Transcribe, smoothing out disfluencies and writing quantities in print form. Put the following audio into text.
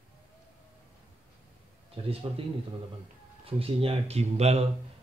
Jadi seperti ini teman-teman, fungsinya gimbal.